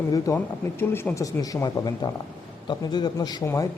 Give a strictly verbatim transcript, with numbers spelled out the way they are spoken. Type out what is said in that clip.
মিলিত হন, আপনি চল্লিশ পঞ্চাশ মিনিট সময় পাবেন টানা। তো আপনি যদি আপনার সময়